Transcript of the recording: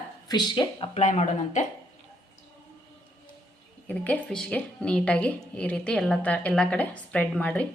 ಫಿಶ್ಗೆ apply ಮಾಡೋಣಂತೆ. ಇದಕ್ಕೆ ಫಿಶ್ಗೆ ನೀಟಾಗಿ ಈ ರೀತಿ ಎಲ್ಲ ಕಡೆ ಸ್ಪ್ರೆಡ್ ಮಾಡಿರಿ.